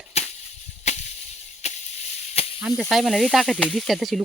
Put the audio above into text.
आमच्या साहेबांना लई ताकद आहे, दिसतात तशी.